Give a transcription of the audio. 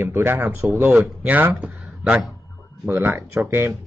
Điểm tối đa hàm số rồi nhá. Đây, mở lại cho các em.